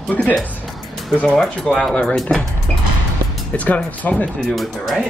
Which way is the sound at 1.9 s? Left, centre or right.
Left.